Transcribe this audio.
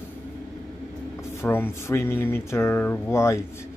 From 3 mm wide.